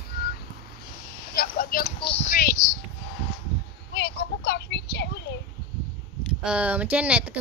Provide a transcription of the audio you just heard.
Nak bagi aku crate. Weh, kau buka free chat boleh? Macam mana nak tekan?